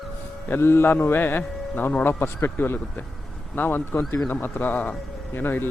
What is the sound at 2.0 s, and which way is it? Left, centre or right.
A man's voice, left.